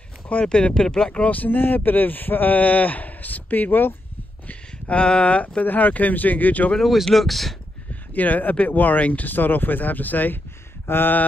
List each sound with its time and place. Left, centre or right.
0.3 s speech: left
1.3 s speech: left
4.5 s a sound: left
5.0 s speech: left
6.8 s speech: centre
7.9 s speech: left
10.9 s a sound: left